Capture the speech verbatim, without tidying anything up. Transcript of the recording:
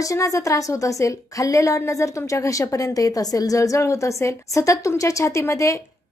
पचनाचा त्रास होत असेल, खाल्लेलं अन्न जर तुमच्या घशापर्यंत येत असेल, जळजळ होत असेल, सतत तुमच्या छातीमध्ये.